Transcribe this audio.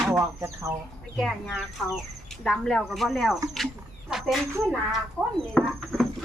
เอาออกจากเขา ไปแก้หญ้าเขาดำแล้วก็บ่แล้ว ถ้าเป็นคือหนาคนนี่ละ